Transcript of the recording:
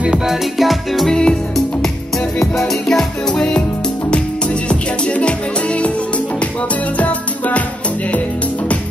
Everybody got the reason, everybody got the way. We're just catching and releasing what builds up throughout the day.